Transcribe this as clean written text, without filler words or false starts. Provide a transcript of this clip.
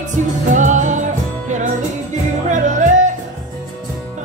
Too far. Can I leave you readily?